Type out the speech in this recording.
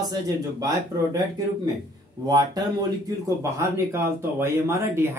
Agent जो by product के रूप में वाटर मॉलिक्यूल को बाहर निकालता वही हमारा।